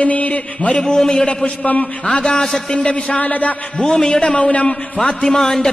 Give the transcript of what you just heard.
നീര്, മരുഭൂമിയുടെ പുഷ്പം, ആകാശത്തിന്റെ വിശാലത, ഭൂമിയുടെ മൗനം, ഫാത്തിമാന്റെ.